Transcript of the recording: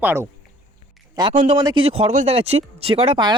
পারো। এখন তোমাদের কিছু খরগোশ দেখাচ্ছি, যে কটা পায়রা।